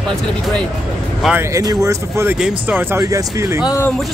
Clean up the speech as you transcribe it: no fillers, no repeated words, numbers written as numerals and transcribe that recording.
But it's gonna be great. All right, any words before the game starts? How are you guys feeling? We're just